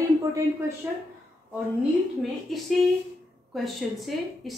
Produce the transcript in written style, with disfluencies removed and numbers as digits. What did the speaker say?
important question, और NEET में इसी क्वेश्चन से,